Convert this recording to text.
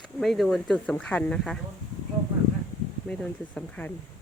ไม่โดนจุดสำคัญนะคะ ไม่โดนจุดสำคัญ